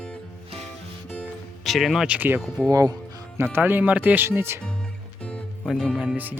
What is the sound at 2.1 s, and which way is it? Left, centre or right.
Speech, right.